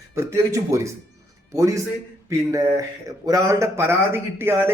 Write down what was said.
പ്രത്യേകിച്ചും പോലീസ് പിന്നെ ഒരാളുടെ പരാതി കിട്ടിയാലേ.